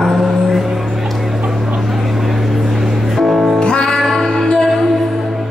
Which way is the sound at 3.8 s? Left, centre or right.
Centre.